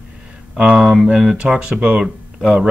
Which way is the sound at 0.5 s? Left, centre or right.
Right.